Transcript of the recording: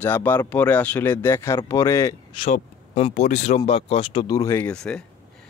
যাবার পরে আসলে দেখার পরে সব পরিশ্রম বা কষ্ট দূর হয়ে গেছে।